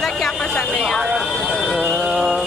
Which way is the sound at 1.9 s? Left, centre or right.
Centre.